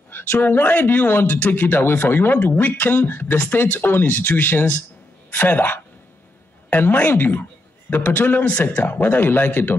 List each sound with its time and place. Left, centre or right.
0.1 s speech: left